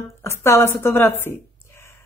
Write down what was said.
A stále se to vrací.